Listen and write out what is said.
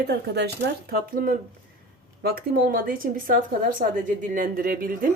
Evet arkadaşlar, tatlımı vaktim olmadığı için bir saat kadar sadece dinlendirebildim.